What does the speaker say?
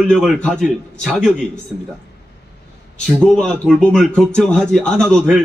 권력을 가질 자격이 있습니다. 주거와 돌봄을 걱정하지 않아도 될.